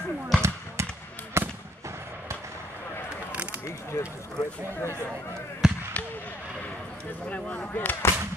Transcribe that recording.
He's just as quick as quick. That's what I want to get.